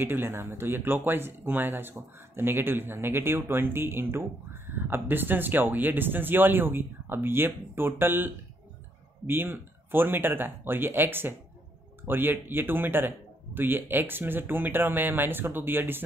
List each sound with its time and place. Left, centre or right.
0.0 s speech: right